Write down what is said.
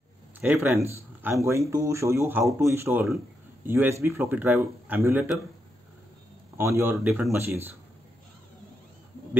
Hey friends, I am going to show you how to install USB floppy drive emulator on your different machines.